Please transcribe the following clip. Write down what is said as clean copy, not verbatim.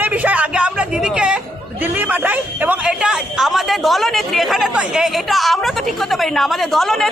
বিষয় আগে আমরা দিদিকে দিল্লি পাঠাই এবং এটা আমাদের দলনেত্রী, এখানে তো এটা আমরা তো ঠিক করতে পারি না, আমাদের দলনেত্রী।